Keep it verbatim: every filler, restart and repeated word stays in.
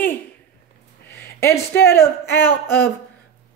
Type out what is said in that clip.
Instead of out of